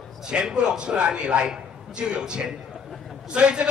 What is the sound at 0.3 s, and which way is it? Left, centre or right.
A man's voice, centre.